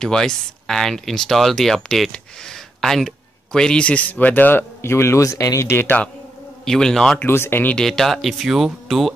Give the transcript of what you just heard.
Device and install the update. And queries is whether you will lose any data. You will not lose any data if you do.